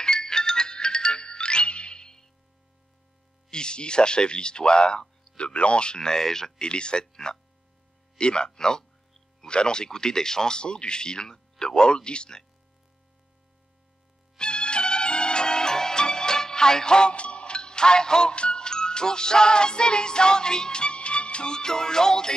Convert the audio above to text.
Ici s'achève l'histoire de Blanche-Neige et les Sept Nains. Et maintenant, nous allons écouter des chansons du film de Walt Disney. Hi-ho, hi-ho, pour chasser les ennuis, tout au long des